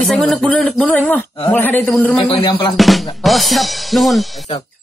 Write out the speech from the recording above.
Bisa aing mah nek mundur aing mah. Mulai hari itu mundur mah. Paling diampelas. Oh, siap. Nuhun. Siap.